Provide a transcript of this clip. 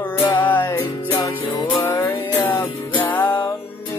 Alright, don't you worry about me.